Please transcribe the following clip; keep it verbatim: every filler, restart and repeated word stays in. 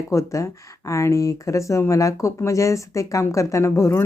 होतं आणि खरंच मला खूप म्हणजे ते काम करताना भरून.